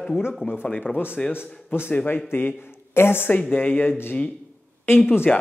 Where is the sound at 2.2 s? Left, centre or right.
Left.